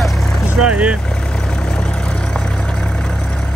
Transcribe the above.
Just right here.